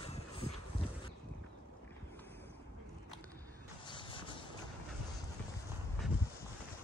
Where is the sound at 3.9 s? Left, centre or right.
Centre.